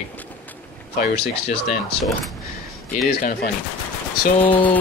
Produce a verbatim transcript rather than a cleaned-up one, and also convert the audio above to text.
Five or six just then, so it is kind of funny. So.